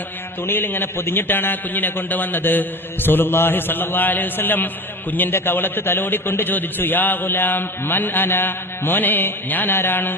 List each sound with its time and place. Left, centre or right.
0.4 s a man's voice: left